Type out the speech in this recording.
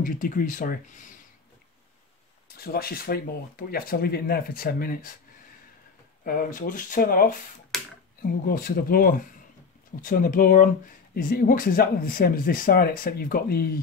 degrees, sorry. So that's your sleep mode, but you have to leave it in there for 10 minutes. So we'll just turn that off and we'll go to the blower. We'll turn the blower on. It works exactly the same as this side, except you've got the